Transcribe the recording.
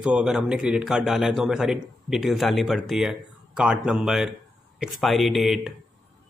तो अगर हमने क्रेडिट कार्ड डाला है तो हमें सारी डिटेल्स डालनी पड़ती है, card number, expiry date.